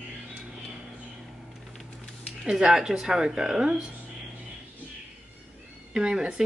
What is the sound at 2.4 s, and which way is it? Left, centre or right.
Speech, centre.